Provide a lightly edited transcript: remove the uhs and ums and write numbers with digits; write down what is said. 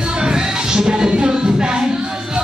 She got a beauty thing.